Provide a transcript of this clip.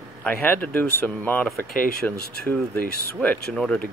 I had to do some modifications to the switch in order to